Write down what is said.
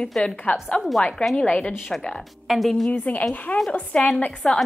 2/3 cups of white granulated sugar. And then using a hand or stand mixer on